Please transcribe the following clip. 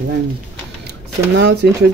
So now to introduce.